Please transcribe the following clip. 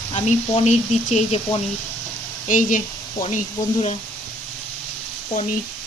আমি পনির দিচ্ছি, এই যে পনির, এই যে পনির বন্ধুরা, পনির।